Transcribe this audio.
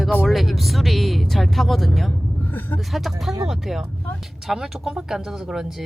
제가 원래 입술이 잘 타거든요. 근데 살짝 탄 것 같아요. 잠을 조금밖에 안 자서 그런지.